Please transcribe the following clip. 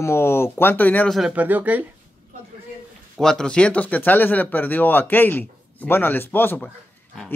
Como, ¿cuánto dinero se le perdió, Kaylee? 400. 400 quetzales se le perdió a Kaylee. Sí. Bueno, al esposo, pues.